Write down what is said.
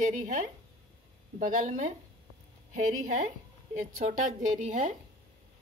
Jerry है, बगल में हेरी है, ये छोटा जेरी है।